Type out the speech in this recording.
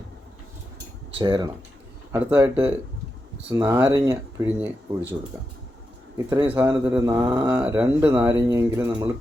ചേരണം. അടുത്തതായിട്ട് നാരങ്ങ പിഴിഞ്ഞ് ഒഴിച്ചു കൊടുക്കാം. ഇത്രയും സാധനത്തിന് 2 നാരങ്ങയെങ്കിലും നമ്മൾ.